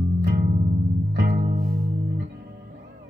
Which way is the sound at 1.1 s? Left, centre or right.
Right.